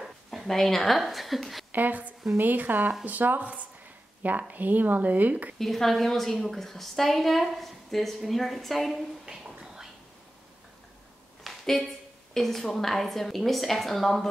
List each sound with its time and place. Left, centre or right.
0.0 s a sound: centre
0.5 s a woman's voice: centre
1.7 s speech: right
5.6 s a woman's voice: centre
9.2 s a sound: centre
11.6 s a woman's voice: centre